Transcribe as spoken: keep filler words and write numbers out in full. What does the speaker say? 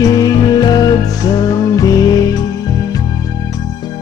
Loved someday.